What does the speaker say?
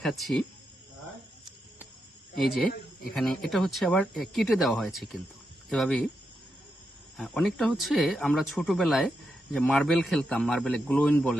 দেখাচ্ছি, এই যে এখানে এটা হচ্ছে আবার কেটে দেওয়া হয়েছে, কিন্তু এভাবেই অনেকটা হচ্ছে আমরা ছোটবেলায় যে মার্বেল খেলতাম, মার্বেলে গ্লোইন বলে।